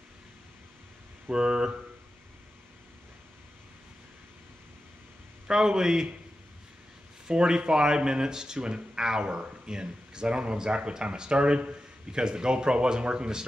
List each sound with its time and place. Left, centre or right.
1.3 s speech: centre
5.5 s speech: centre
7.2 s speech: centre